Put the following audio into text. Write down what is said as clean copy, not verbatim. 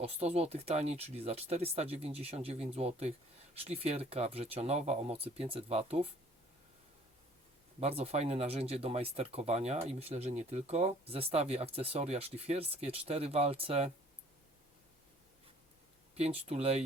O 100 zł taniej, czyli za 499 zł. Szlifierka wrzecionowa o mocy 500 W. Bardzo fajne narzędzie do majsterkowania i myślę, że nie tylko. W zestawie akcesoria szlifierskie, 4 walce, 5 tulei.